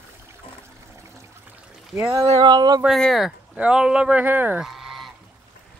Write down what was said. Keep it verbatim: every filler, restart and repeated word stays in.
Yeah, they're all over here. They're all over here.